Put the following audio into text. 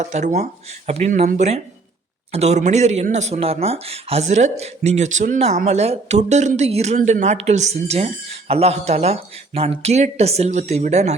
தருவான் அப்படின்னு நம்புகிறேன். அந்த ஒரு மனிதர் என்ன சொன்னார்னா, ஹஸ்ரத், நீங்கள் சொன்ன அமலை தொடர்ந்து 2 நாட்கள் செஞ்சேன். அல்லாஹ் தாலா நான் கேட்ட செல்வத்தை விட நான்